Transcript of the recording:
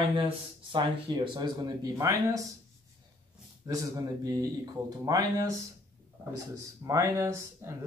Minus sign here, so it's going to be minus, this is going to be equal to minus, this is minus, and this.